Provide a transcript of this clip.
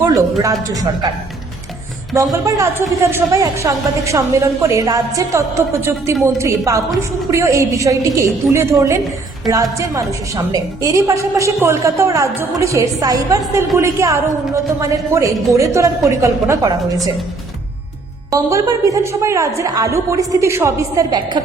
করল রাজ্য সরকার। মঙ্গলবার রাজ্য বিধানসভায় এক সাংবাদিক সম্মেলন করে রাজ্যের তথ্য প্রযুক্তি মন্ত্রী বাবুল সুপ্রিয় এই বিষয়টিকেই তুলে ধরলেন রাজ্যের মানুষের সামনে। এরই পাশাপাশি কলকাতা ও রাজ্য পুলিশের সাইবার সেলগুলিকে আরও উন্নত মানের করে গড়ে তোলার পরিকল্পনা করা হয়েছে। মঙ্গলবার বিধানসভায় রাজ্যের আলু পরিস্থিতি সবিস্তার ব্যাখ্যা।